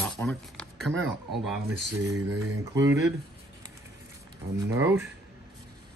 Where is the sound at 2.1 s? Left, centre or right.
Right.